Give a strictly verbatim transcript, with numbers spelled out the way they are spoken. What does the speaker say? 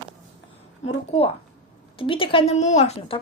Мурко, тобі таке не можна. Так.